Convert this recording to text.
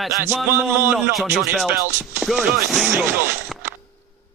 That's one more notch on his belt. Good single.